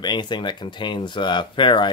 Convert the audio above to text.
Anything that contains ferrite.